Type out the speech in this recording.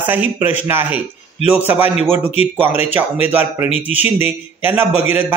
असाही प्रश्न आहे. लोकसभा निवडणुकीत काँग्रेसच्या उमेदवार प्रणिती शिंदे यांना भगीरथ.